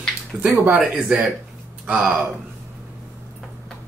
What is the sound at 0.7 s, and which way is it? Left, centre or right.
Speech, centre.